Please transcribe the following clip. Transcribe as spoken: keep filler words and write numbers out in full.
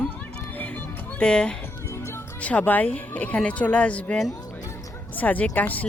তে সবাই এখানে চলে আসবেন সাজেক আসলে।